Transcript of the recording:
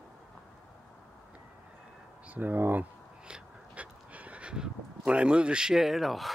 So when I move the shed, I'll